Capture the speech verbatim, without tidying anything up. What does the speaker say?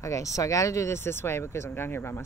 Okay, so I gotta do this this way because I'm down here by myself.